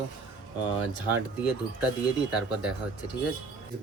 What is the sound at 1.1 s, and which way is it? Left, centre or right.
Speech, centre.